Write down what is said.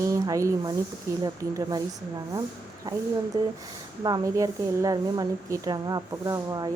Highly மன்னிப்பு கேளு அப்படின்ற மாதிரி சொல்கிறாங்க. ஹைலி வந்து ரொம்ப அமைதியாக இருக்க எல்லாருமே மன்னிப்பு கேட்டுறாங்க. அப்போ கூட அவள்.